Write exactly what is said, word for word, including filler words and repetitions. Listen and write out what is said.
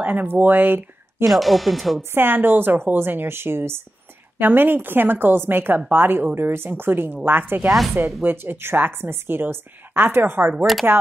And avoid, you know, open-toed sandals or holes in your shoes. Now, many chemicals make up body odors, including lactic acid, which attracts mosquitoes. After a hard workout,